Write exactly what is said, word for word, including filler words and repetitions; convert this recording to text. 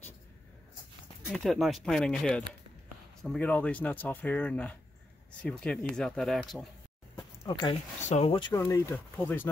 Ain't that nice planning ahead? So I'm gonna get all these nuts off here and uh, see if we can't ease out that axle. Okay, so what you're gonna need to pull these nuts